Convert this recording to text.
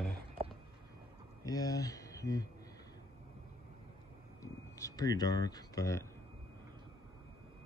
Yeah, it's pretty dark, but.